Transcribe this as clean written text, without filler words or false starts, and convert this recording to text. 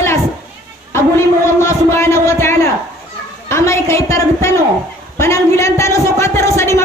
Balas ago limo o Allah subhanahu wa ta'ala. Amay ka itarg tano, pananggilaan tano so katharo sa di